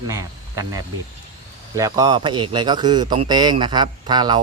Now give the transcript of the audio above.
แหนบกันแหนบบิด แล้วก็พระเอกเลยก็คือตรงเตงนะครับ ถ้าเรา